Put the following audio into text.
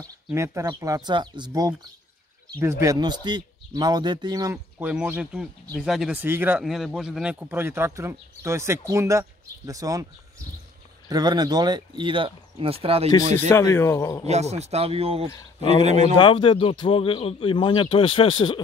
Metara placa zbog bezbednosti. Malo dete imam koje može tu da izađe da se igra, ne daj Bože da neko prođe traktorom, to je sekunda da se on prevrne dole i da nastrada i moje dete. Ti si stavio ovo? Ja sam stavio ovo privremeno. A odavde do tvog imanja to je sve se